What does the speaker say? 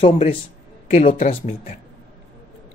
Hombres que lo transmitan.